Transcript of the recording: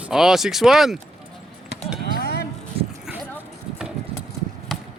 Oh, 6-1.